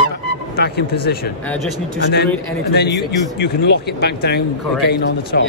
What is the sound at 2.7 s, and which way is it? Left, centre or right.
Speech, left.